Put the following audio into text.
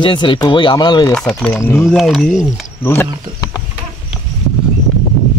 Agency ఇప్పుడు పోయి అమనాలు పోయి చేస్తా అట్లే. లూజా ఇది? లూజ్.